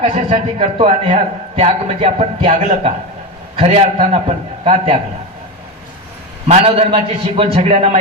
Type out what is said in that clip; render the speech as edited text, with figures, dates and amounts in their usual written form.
कशासाठी करतो आणि ह्या त्याग म्हणजे आपण त्यागलं का? खऱ्या अर्थानं आपण का त्यागलं? मानव धर्माची शिकवण सगळ्यांना माहिती.